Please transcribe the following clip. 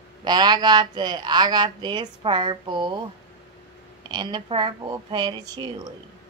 But I got this purple and the purple Patchouli.